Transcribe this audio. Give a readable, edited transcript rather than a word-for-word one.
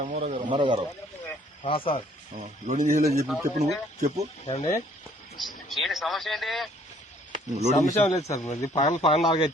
అమ్మారావు గారు. Sir. Loading చేసేలో చెప్పు, చెప్పు, నువ్వు చెప్పు. ఏమండి? ఏంటి సమస్య ఏంటి? లోడింగ్ సమస్య లేదు సార్, అది పగలు 4.